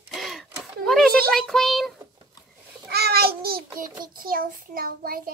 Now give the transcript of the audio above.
What is it, my queen? Oh, I need you to kill Snow White.